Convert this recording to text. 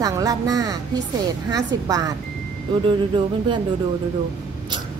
สั่งราดหน้าพิเศษ 50 บาท ดูดูดูดูเพื่อนๆดูดูดูดู